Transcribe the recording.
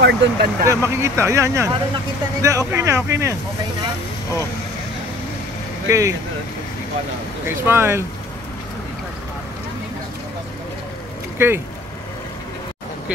Or doon banda. Hindi, makikita. Yan, yan. Para nakita na. Hindi, okay na, okay na yan. Okay na? Oh. Okay. Okay, smile. Okay.